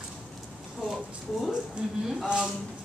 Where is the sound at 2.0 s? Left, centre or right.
Centre.